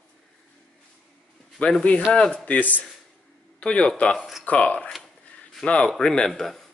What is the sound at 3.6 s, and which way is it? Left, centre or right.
Speech, left.